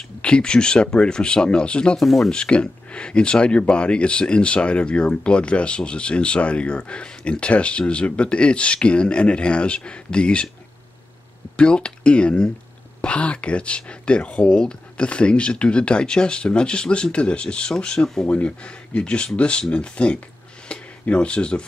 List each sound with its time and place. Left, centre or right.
0.2 s speech: centre
2.0 s speech: centre
2.3 s speech: centre
11.5 s speech: centre
18.2 s speech: left
20.6 s a sound: centre